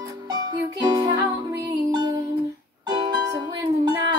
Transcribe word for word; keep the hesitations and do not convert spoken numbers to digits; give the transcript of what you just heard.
You can count me in. So when the night.